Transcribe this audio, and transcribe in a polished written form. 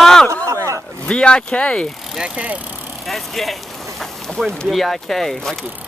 V-I-K. V-I-K. That's gay. I'm putting V-I-K. Mikey.